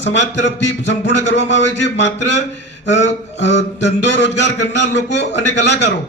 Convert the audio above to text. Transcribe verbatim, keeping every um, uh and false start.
સમાજ તરફથી સંપૂર્ણ કરવામાં આવે છે. માત્ર અ, અ, ધંધો રોજગાર કરનાર લોકો અને કલાકારો.